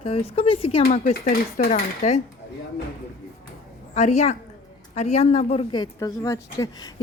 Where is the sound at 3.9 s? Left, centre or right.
Left.